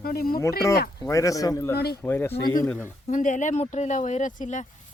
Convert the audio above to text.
ನೋಡಿ, ಮುಟ್ರು ಮುಟ್ರಿಲ್ಲ. ವೈರಸ್. ನೋಡಿ. ವೈರಸ್ ಏನಿಲ್ಲ. ಒಂದು ಎಲೆ ಮುಟ್ರಿಲ್ಲ, ವೈರಸ್ ಇಲ್ಲ.